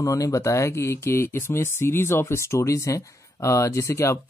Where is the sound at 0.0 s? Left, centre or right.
Left.